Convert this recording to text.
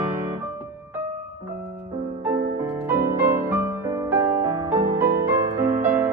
(no speech)